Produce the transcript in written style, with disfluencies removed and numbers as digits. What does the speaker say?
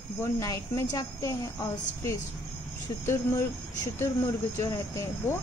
वो नाइट में जागते हैं। ऑस्ट्रिच, शुतुरमुर्ग जो रहते हैं वो।